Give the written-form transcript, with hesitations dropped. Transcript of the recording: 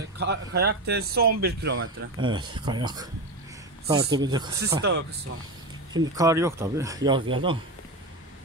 Kayak tesisi 11 kilometre. Evet, kayak. Kar tabii. Sis Dağı kısmı. Şimdi kar yok tabii. Yaz geldi ama.